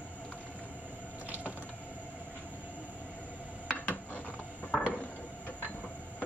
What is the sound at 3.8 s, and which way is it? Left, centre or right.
Gears, left.